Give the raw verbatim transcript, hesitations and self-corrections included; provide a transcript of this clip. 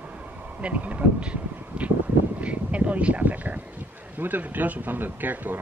Ben ik in de boot. En Olly slaapt lekker. Je moet even close-up van de kerktoren.